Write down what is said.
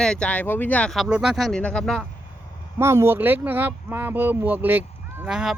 น่ใจเพราะวิญญาขับรถมาทางนี้นะครับเนาะ มาหมวกเหล็กนะครับ มาอำเภอหมวกเหล็กนะครับ